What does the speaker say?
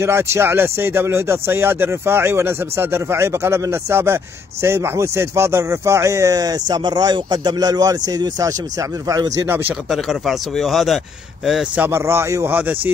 جناية شاعلة السيد أبو الهدى الصياد الرفاعي ونسب السادة الرفاعي بقلم النسابة السيد محمود السيد فاضل الرفاعي السامرائي، وقدم له الوالد السيد يوسف هاشم السيد أحمد الرفاعي الوزير نائب شيخ الطريق الرفاعي الصوفي. وهذا السامرائي وهذا.